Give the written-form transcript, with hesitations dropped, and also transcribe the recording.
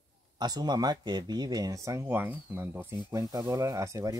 A su mamá, que vive en San Juan, mandó $50 hace varios.